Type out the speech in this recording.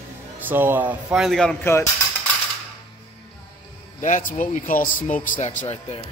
So finally got them cut. That's what we call smokestacks right there.